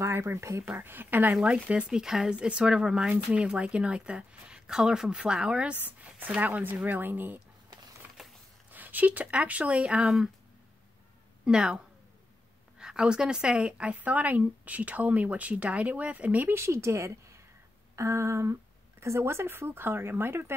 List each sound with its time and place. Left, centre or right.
0.0 s speech: right
0.7 s speech: right
1.3 s a woman's voice: centre
8.2 s a sound: centre
8.7 s speech: right
11.4 s a woman's voice: centre
16.5 s speech: right